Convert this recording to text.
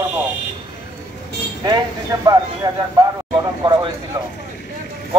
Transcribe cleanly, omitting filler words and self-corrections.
23 December 2012 গঠন করা হয়েছিল।